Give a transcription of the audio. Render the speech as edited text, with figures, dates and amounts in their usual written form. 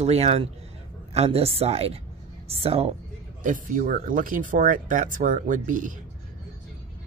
On this side. So if you were looking for it, that's where it would be.